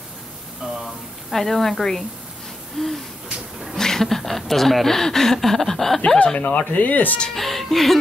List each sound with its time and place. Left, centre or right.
1.3 s speech: centre
6.2 s speech: left
7.3 s speech: centre